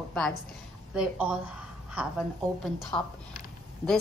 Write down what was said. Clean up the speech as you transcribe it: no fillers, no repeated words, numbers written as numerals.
Bags, they all have an open top.